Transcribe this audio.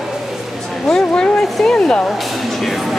Where do I stand though?